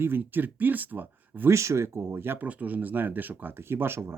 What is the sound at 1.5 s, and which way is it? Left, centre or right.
Speech, right.